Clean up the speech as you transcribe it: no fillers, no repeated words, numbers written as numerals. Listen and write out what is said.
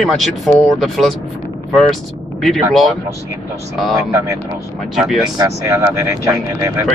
Much it for the first video blog. My GPS went.